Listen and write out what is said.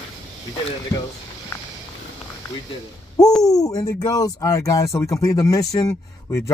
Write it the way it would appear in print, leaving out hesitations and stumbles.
We did it, Indigos. We did it. Woo! Indigos. All right, guys. So we completed the mission. We